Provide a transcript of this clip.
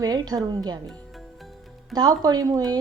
वेळ ठरवून घ्यावी. धावपळीमुळे.